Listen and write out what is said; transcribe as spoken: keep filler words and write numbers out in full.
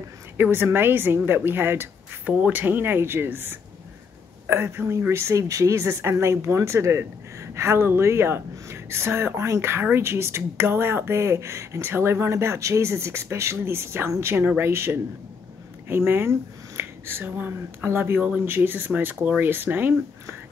It was amazing that we had four teenagers openly receive Jesus and they wanted it. Hallelujah. So I encourage you to go out there and tell everyone about Jesus, especially this young generation. Amen. So um, I love you all in Jesus' most glorious name.